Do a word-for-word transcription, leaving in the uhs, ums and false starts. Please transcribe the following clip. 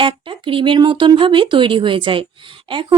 একটা ক্রিমের মতনভাবে তৈরি হয়ে যায়। এখন।